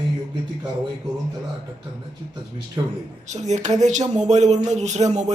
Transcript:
योग्य ती कारवाई करून त्याला अटक करण्याची तजवीज ठेवलेली आहे. सर, एखाद्याच्या मोबाईलवरनं दुसऱ्या मोबाईल.